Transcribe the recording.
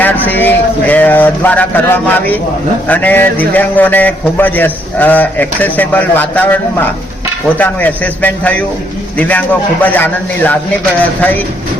Arc દ્વારા કરવામાં આવી અને દિવ્યાંગોને ખૂબ જ એક્સેસેબલ વાતાવરણમાં પોતાનું એસેસમેન્ટ થયું. દિવ્યાંગો ખૂબ જ આનંદની લાગણી થઈ.